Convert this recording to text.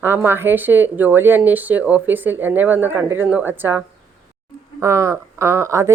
ആ മഹേഷ് ജോലി അന്വേഷിച്ച് ഓഫീസിൽ എന്നെ വന്ന് കണ്ടിരുന്നു അച്ഛാ. ആ ആ അത്.